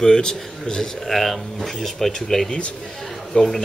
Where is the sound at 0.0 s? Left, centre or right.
Centre.